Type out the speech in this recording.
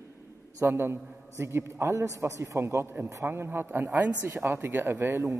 Sondern sie gibt alles, was sie von Gott empfangen hat, an einzigartiger Erwählung.